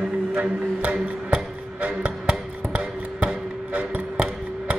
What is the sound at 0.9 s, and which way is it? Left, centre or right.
Music, right.